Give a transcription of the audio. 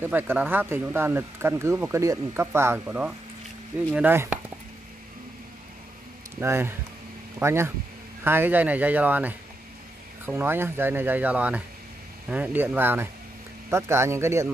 Cái vạch class H thì chúng ta căn cứ vào cái điện cấp vào của nó. Ví dụ như đây. Đây các bác nhá. Hai cái dây này dây ra loa này. Không nói nhá, dây này dây ra loa này. Đấy, điện vào này. Tất cả những cái điện.